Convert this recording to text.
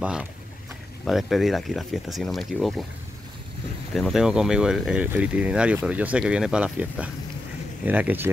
Va a despedir aquí la fiesta, si no me equivoco. No tengo conmigo el itinerario, pero yo sé que viene para la fiesta. Mira qué chévere.